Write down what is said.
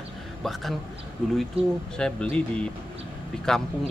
Bahkan dulu itu saya beli di kampung.